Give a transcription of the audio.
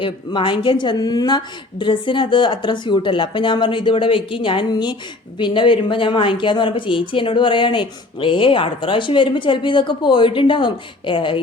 വാങ്ങിക്കാൻ ചെന്ന ഡ്രസ്സിനത് അത്ര സ്യൂട്ടല്ല. അപ്പം ഞാൻ പറഞ്ഞു ഇതിവിടെ വെക്കി, ഞാൻ ഇനി പിന്നെ വരുമ്പോൾ ഞാൻ വാങ്ങിക്കാമെന്ന് പറഞ്ഞപ്പോൾ ചേച്ചി എന്നോട് പറയുകയാണേ, അടുത്ത പ്രാവശ്യം വരുമ്പോൾ ചിലപ്പോൾ ഇതൊക്കെ പോയിട്ടുണ്ടാകും.